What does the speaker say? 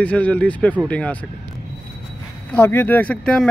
से जल्दी इस पर फ्रूटिंग आ सके। आप ये देख सकते हैं।